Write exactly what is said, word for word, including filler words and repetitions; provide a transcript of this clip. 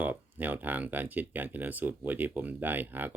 อบแนวทางการคิดการคำนวณสูตรหวยที่ผมได้หา